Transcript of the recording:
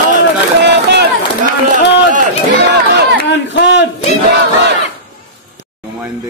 नुमाइंदे।